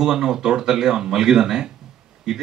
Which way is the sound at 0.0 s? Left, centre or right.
Right.